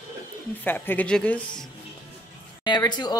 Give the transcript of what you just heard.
You fat pigga-jiggers. Never too old.